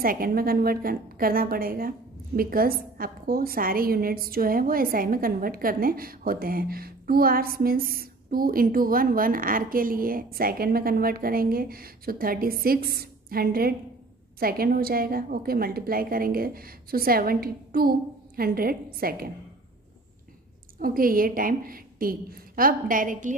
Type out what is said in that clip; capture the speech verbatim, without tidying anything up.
Second में convert करना पड़ेगा, because आपको सारे यूनिट्स जो है वो एसआई में कन्वर्ट करने होते हैं। Two hours means two into one, one hour के लिए सेकेंड में कन्वर्ट करेंगे, so thirty six hundred second हो जाएगा। ओके, मल्टीप्लाई करेंगे so seventy two hundred second. Okay, ये टाइम टी। अब डायरेक्टली।